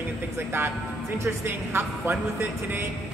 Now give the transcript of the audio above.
And things like that. It's interesting. Have fun with it today.